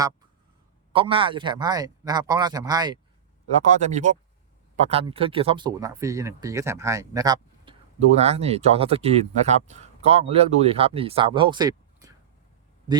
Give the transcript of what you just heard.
ครับ กล้องหน้าจะแถมให้นะครับ กล้องหน้าแถมให้ แล้วก็จะมีพวก ประกันเครื่องเกียร์ซ่อมศูนย์อะฟรี1 ปีก็แถมให้นะครับ ดูนะนี่จอ touch screen นะครับ กล้องเลือกดูดิครับนี่360